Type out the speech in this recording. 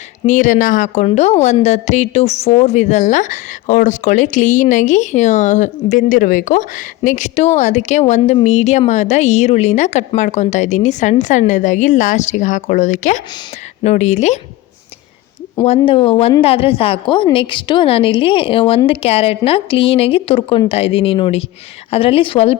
ನೀರನ್ನು ಹಾಕ್ಕೊಂಡು ಒಂದು 3 to 4 ವಿಸಲ್ನ ಹೊಡೆಸ್ಕೊಳ್ಳಿ. ಕ್ಲೀನಾಗಿ ಬೆಂದಿರಬೇಕು. ನೆಕ್ಸ್ಟು ಅದಕ್ಕೆ ಒಂದು ಮೀಡಿಯಮ್ ಆದ ಈರುಳ್ಳಿನ ಕಟ್ ಮಾಡ್ಕೊತಾ ಇದ್ದೀನಿ ಸಣ್ಣ ಸಣ್ಣದಾಗಿ ಲಾಸ್ಟಿಗೆ ಹಾಕ್ಕೊಳ್ಳೋದಕ್ಕೆ. ನೋಡಿ, ಇಲ್ಲಿ ಒಂದಾದರೆ ಸಾಕು. ನೆಕ್ಸ್ಟು ನಾನಿಲ್ಲಿ ಒಂದು ಕ್ಯಾರೆಟ್ನ ಕ್ಲೀನಾಗಿ ತುರ್ಕೊತಾ ಇದ್ದೀನಿ ನೋಡಿ. ಅದರಲ್ಲಿ ಸ್ವಲ್ಪ.